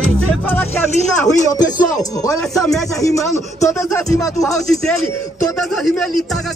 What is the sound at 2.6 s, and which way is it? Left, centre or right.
Speech, centre.